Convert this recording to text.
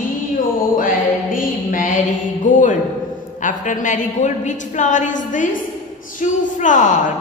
G-O-L-D, marigold. After marigold, which flower is this? Shoe flower.